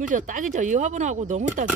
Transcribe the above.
그죠? 딱이죠. 이 화분하고 너무 딱이죠.